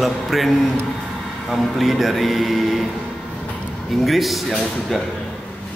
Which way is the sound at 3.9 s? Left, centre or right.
Centre.